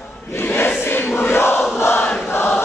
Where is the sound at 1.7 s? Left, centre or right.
Left.